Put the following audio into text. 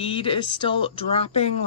Seed is still dropping.